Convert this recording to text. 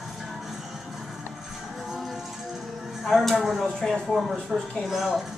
I remember when those Transformers first came out.